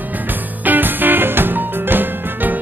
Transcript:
(no speech)